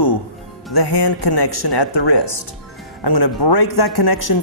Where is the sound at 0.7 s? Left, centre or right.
Left.